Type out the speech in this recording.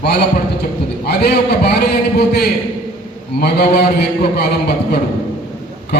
బాధపడుతూ చెప్తుంది. అదే ఒక భార్య చనిపోతే మగవాడు ఎక్కువ కాలం బతకడు.